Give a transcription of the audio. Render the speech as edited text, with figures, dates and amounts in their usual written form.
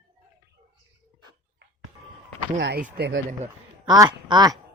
Guys দেখো দেখো, আয় আয়।